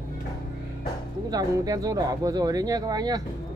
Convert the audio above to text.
Cũng dòng Denso đỏ vừa rồi đấy nhá các bác nhá.